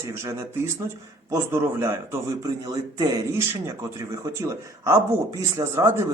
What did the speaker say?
Вже не тиснуть, поздоровляю, то ви прийняли те рішення, котре ви хотіли. Або після зради ви